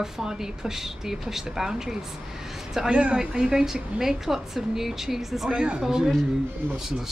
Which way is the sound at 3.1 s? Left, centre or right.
Centre.